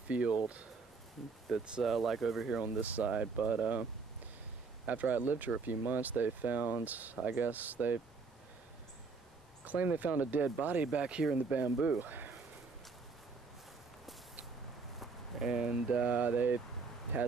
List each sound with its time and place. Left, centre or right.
0.1 s speech: right
1.5 s speech: centre
2.6 s speech: right
3.1 s speech: right
4.8 s speech: right
9.7 s speech: right
10.9 s speech: right
11.3 s speech: right
12.0 s speech: right
15.4 s speech: centre
16.2 s speech: right